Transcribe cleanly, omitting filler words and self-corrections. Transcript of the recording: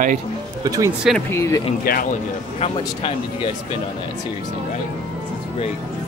Right? Between Centipede and Galaga, how much time did you guys spend on that? Seriously, right? This is great.